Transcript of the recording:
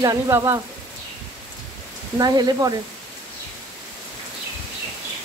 জানি বাবা, না হেলে পড়ে।